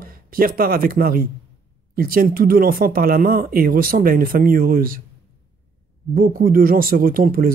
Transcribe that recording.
Pierre part avec Marie. Ils tiennent tous deux l'enfant par la main et ressemblent à une famille heureuse. Beaucoup de gens se retournent pour les